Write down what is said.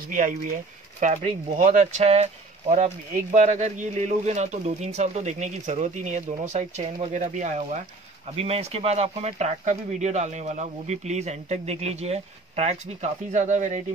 भी आई हुई है। फैब्रिक बहुत अच्छा है और आप एक बार अगर ये ले लोगे ना तो 2-3 साल तो देखने की ज़रूरत ही नहीं है। दोनों साइड चेन वगैरह भी आया हुआ है। अभी मैं इसके बाद आपको मैं ट्रैक का भी वीडियो डालने वाला हूँ, वो भी प्लीज़ एंड तक देख लीजिए। ट्रैक्स भी काफ़ी ज़्यादा वेराइटी।